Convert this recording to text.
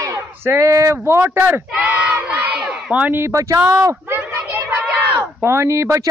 Save water. पानी बचाओ, पानी बचाओ।